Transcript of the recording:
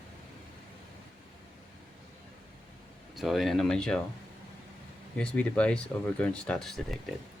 So, yun na naman siya, oh. USB device overcurrent status detected.